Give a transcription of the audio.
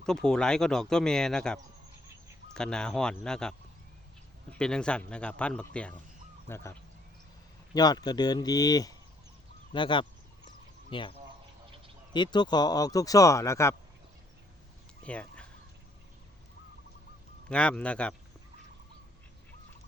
ตัวผู้หลายก็ดอกตัวแม่นะครับ กันหนาห้อนนะครับ มันเป็นจังสั่นนะครับ พันธุ์บักแตงนะครับ ยอดก็เดินดี นะครับ เนี่ย ติดทุกขอออกทุกซ่อแล้วครับ เนี่ย งามนะครับ